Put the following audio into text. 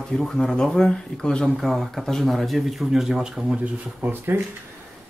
Ruch Narodowy i koleżanka Katarzyna Radziewicz, również działaczka Młodzieży Wszechpolskiej.